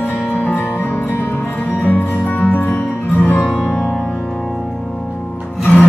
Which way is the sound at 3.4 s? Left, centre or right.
Centre.